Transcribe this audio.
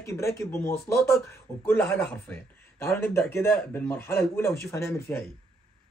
راكب بمواصلاتك وبكل حاجة حرفيا. تعالوا نبدا كده بالمرحلة الأولى ونشوف هنعمل فيها إيه.